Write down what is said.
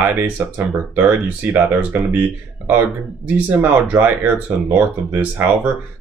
Friday, September 3rd, you see that there's going to be a decent amount of dry air to the north of this. However,